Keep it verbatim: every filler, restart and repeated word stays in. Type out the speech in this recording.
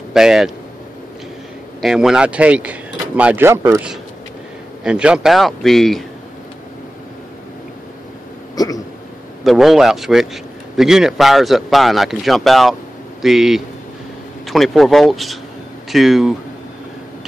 Bad. And when I take my jumpers and jump out the the rollout switch, the unit fires up fine. I can jump out the twenty-four volts to